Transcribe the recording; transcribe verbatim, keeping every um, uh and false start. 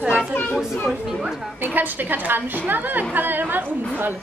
Den Bus voll Winter. Den kannst, den kannst du anschnallen, dann kann er nicht mal umfallen.